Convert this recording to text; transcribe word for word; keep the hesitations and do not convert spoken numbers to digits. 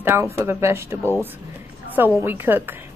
Down for the vegetables, so when we cook,